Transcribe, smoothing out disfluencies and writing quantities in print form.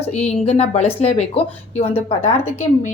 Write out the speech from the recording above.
ಈ ಇಂಗನ್ನು ಬಳಸಲೇಬೇಕು ಈ ಒಂದು ಪದಾರ್ಥಕ್ಕೆ.